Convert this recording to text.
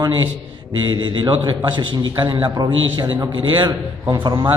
Del otro espacio sindical en la provincia de no querer conformar.